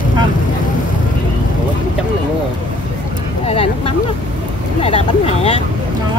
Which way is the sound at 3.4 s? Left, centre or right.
Centre.